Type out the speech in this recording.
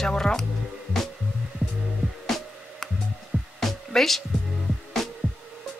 Se ha borrado. ¿Veis?